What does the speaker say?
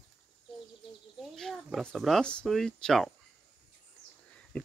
Beijo, beijo, beijo. Abraço, abraço e tchau.